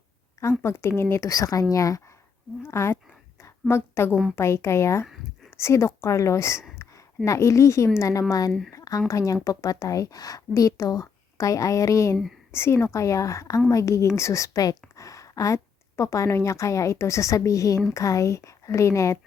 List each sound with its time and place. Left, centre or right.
0.6 s speech: left
1.3 s a woman's voice: left
2.6 s speech: left
3.4 s a sound: left
4.1 s a woman's voice: centre
4.4 s speech: left
6.8 s a sound: left
7.3 s a woman's voice: left